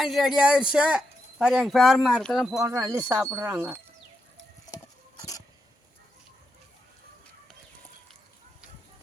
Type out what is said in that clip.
Ready ஆயிடுச்சு. பாரு, எங்கள் பேரமாருக்கெல்லாம் போடுறோம், அள்ளி சாப்பிட்றாங்க.